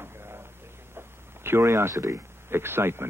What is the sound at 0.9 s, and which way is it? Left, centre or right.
Speech, right.